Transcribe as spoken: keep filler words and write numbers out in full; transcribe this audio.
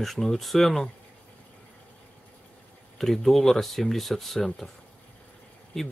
Смешную цену три доллара семьдесят центов. И